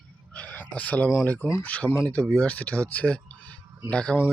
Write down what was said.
আসসালামু আলাইকুম সম্মানিত ভিউয়ার্স, এটা হচ্ছে ঢাকা।